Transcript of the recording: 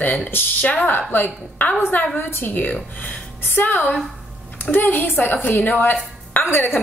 Shut up. Like, I was not rude to you. So then he's like, okay, you know what? I'm gonna come